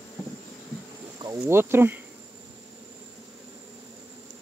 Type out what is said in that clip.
Vou colocar o outro.